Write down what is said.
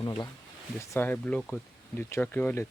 मला जे साहेब लोक, जे चौकीवाले.